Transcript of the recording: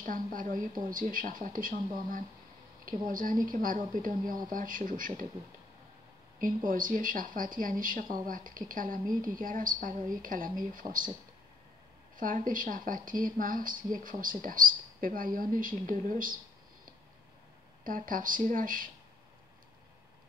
برای بازی شهوتشان با من که با زنی که مرا به دنیا آورد شروع شده بود. این بازی شهوت یعنی شقاوت که کلمه دیگر است برای کلمه فاسد. فرد شهوتی محض یک فاسد است. به بیان ژیل دلوز در تفسیرش.